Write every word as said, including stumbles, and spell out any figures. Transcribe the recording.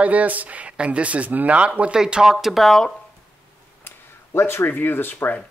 This, and this is not what they talked about. Let's review the spread.